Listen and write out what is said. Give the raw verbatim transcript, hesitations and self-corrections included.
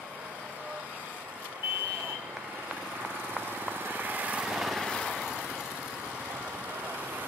(no speech)